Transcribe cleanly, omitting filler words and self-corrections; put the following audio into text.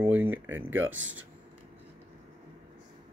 Wing and Gust.